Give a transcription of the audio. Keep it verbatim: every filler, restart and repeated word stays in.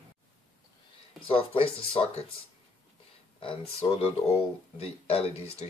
So I've placed the sockets and soldered all the L E Ds to